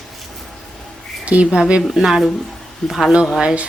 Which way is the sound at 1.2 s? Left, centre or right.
Right.